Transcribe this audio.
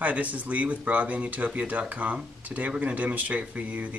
Hi, this is Lee with broadbandutopia.com. Today we're going to demonstrate for you the